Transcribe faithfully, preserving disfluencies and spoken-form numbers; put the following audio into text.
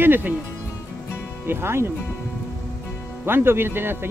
Viene, Señor? Es ay nomás. ¿Cuándo viene a tener, Señor?